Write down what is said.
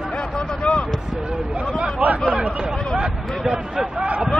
Evet, orada devam. Aferin Efe. Necati çık.